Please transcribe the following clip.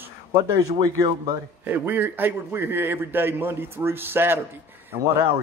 What days a week you open, buddy? Hey, Hayward, we're here every day, Monday through Saturday. And what hours?